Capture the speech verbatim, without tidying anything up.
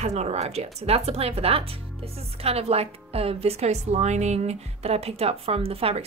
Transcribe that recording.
Has not arrived yet. So that's the plan for that. This is kind of like a viscose lining that I picked up from the fabric.